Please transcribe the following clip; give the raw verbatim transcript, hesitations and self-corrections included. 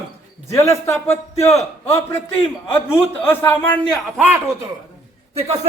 जलस्थापत्य अप्रतिम, अद्भुत, असामान्य, अफाट होतं. ते कसं?